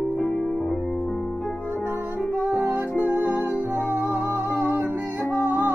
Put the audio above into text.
None but the lonely.